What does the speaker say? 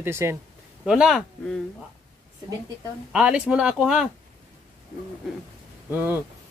Citizen. Lola, 70 ton. Aalis muna ako ha.